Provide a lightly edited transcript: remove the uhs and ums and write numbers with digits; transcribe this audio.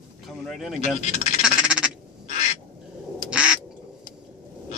Coming right in again.